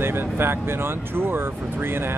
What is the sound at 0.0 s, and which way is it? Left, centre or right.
Speech, right.